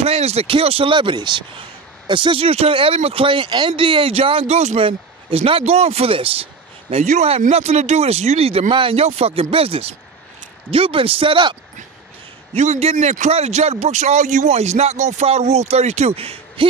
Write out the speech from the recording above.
Plan is to kill celebrities. Assistant Attorney Eddie McClain and DA John Guzman is not going for this. Now, you don't have nothing to do with this. You need to mind your fucking business. You've been set up. You can get in there and cry to Judge Brooks all you want. He's not going to file Rule 32. He